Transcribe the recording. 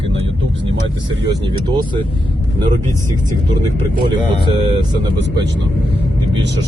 На YouTube, знімайте серйозні відоси, не робіть всіх цих дурних приколів, бо це все небезпечно. Тим більше,